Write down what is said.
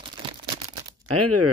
Another